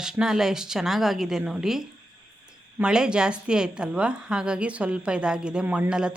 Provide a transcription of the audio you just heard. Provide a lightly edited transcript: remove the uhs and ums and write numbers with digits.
ಅರಿಶಿನ ಎಲ್ಲ ಎಷ್ಟು ಚೆನ್ನಾಗಾಗಿದೆ ನೋಡಿ. ಮಳೆ ಜಾಸ್ತಿ ಆಯ್ತಲ್ವ, ಹಾಗಾಗಿ ಸ್ವಲ್ಪ ಇದಾಗಿದೆ, ಮಣ್ಣೆಲ್ಲ.